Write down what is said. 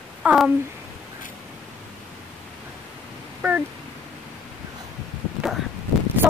Bird. So.